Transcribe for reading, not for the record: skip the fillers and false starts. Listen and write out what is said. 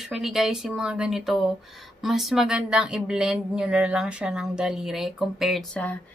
Usually guys, yung mga ganito, mas magandang i-blend nyo na lang siya ng daliri compared sa